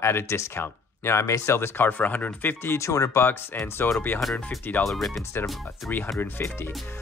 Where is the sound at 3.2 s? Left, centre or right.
Left.